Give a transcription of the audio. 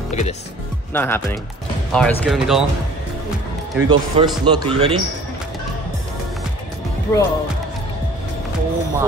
Look at this. Not happening. All right, let's get in the go. Here we go, first look. Are you ready? Bro. Oh my.